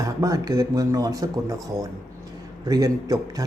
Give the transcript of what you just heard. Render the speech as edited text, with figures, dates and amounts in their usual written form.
จากบ้านเกิดเมืองนอนสกลนคร เรียนจบชั้น